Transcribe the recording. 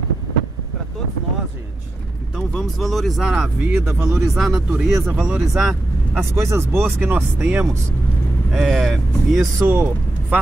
Para todos nós, gente. Então vamos valorizar a vida, valorizar a natureza, valorizar as coisas boas que nós temos. Isso faz